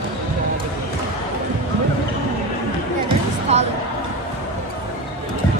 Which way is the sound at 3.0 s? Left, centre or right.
Centre.